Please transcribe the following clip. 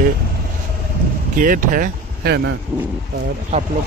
Gate है ना, और आप लोग।